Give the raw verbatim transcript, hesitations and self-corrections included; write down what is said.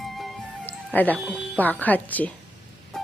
আর দেখো পা খাচ্ছে।